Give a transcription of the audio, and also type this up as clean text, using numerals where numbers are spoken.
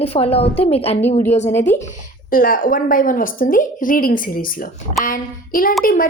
Follow అవుతే మీకు అన్ని వీడియోస్ అనేది one by one వస్తుంది రీడింగ్ సిరీస్లో. అండ్ ఇలాంటి మరి.